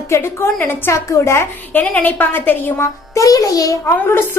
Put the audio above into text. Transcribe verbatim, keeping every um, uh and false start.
கெடுக்கும்னு நினைச்சா கூட என்ன நினைப்பாங்க தெரியுமா? தெரியலையே, அவங்களோட.